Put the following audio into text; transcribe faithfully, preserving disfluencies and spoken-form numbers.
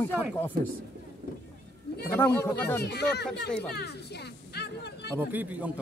Khot ko office. Kadang khot ko office. Aba P P ong.